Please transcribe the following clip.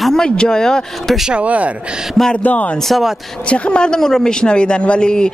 همه جایا، پشاور، مردان، سوات، چقدر مردم او را میشنویدن، ولی.